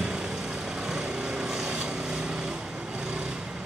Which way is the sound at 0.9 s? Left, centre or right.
Centre.